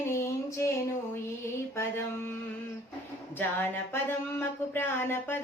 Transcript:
జనించెను ఈ పదం. జానపదం మాకు ప్రాణపదం.